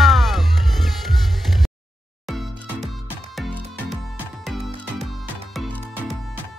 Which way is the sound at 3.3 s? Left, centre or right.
Centre.